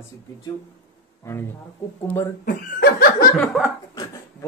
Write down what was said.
നശിപ്പിച്ചു. കുക്കുംബർ.